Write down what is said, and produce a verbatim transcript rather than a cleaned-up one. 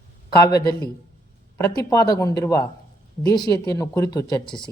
ಕಾವ್ಯದಲ್ಲಿ ಪ್ರತಿಪಾದಗೊಂಡಿರುವ ದೇಶೀಯತೆಯನ್ನು ಕುರಿತು ಚರ್ಚಿಸಿ.